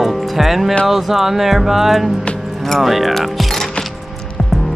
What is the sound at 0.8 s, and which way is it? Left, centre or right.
Speech, centre.